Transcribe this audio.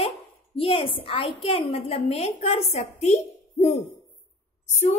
Yes, I can, मतलब मैं कर सकती हूँ।